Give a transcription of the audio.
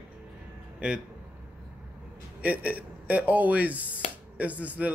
It always is this little.